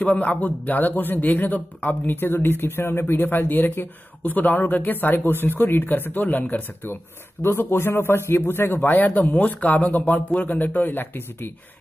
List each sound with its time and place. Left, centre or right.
0.0 s a man's voice: left
7.4 s a man's voice: left
8.9 s a man's voice: left